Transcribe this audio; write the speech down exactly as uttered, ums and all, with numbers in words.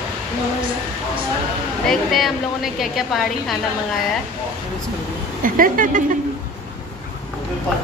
देखते हैं हम लोगों ने क्या क्या पहाड़ी खाना मंगाया है।